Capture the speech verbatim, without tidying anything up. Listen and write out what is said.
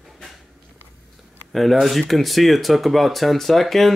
And as you can see, it took about ten seconds.